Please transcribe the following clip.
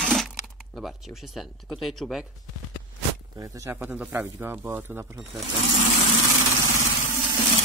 Zobaczcie, już jest ten. Tylko tutaj czubek. To trzeba potem doprawić go, bo tu na początku jeszcze.